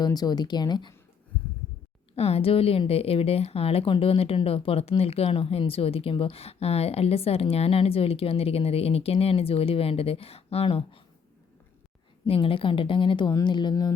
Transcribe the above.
എന്ന് ചോദിക്കുകയാണ്. ആ ജോലിയുണ്ട്. എവിടെ? ആളെ കൊണ്ടുവന്നിട്ടുണ്ടോ? പുറത്ത് നിൽക്കുകയാണോ എന്ന് ചോദിക്കുമ്പോൾ, അല്ല സാർ, ഞാനാണ് ജോലിക്ക് വന്നിരിക്കുന്നത്. എനിക്ക് തന്നെയാണ് ജോലി വേണ്ടത്. ആണോ? നിങ്ങളെ കണ്ടിട്ട് അങ്ങനെ തോന്നുന്നില്ലല്ലോ.